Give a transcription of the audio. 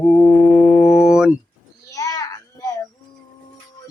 يعمهون.